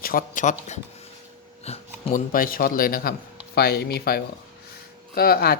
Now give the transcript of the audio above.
ช็อตช็อต หมุนไปช็อตเลยนะครับ ไฟมีไฟ ก็อาจ